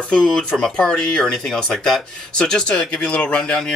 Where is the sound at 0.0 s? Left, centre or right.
Centre.